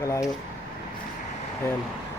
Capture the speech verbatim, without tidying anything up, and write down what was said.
Kalayo. Ayan.